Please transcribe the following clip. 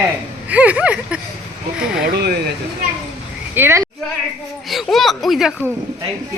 কত বড় হয়ে গেছে। এরা ও মা, ওই দেখো। Thank.